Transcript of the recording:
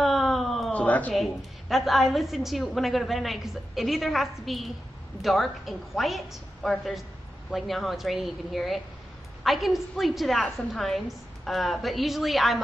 So that's okay. Cool. That's I listen to when I go to bed at night because it either has to be dark and quiet, or if there's, like now how it's raining, you can hear it. I can sleep to that sometimes, but usually I'm